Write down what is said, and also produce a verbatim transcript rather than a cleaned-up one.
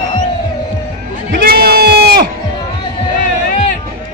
Blue.